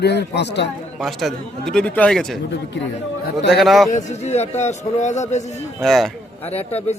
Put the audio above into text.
পাঁচটা। পাঁচটা, দুটো বিক্রয় হয়ে গেছে। দুটো বিক্রি হয়ে তো দেখে নাও। বেচেছি একটা 16,000 বেচেছি। হ্যাঁ। আর একটা।